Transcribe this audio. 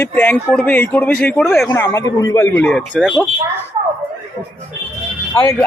Prank করবে, এই করবে, সেই করবে, এখন আমাকে ভুলভাল বলে যাচ্ছে। দেখো, আরে।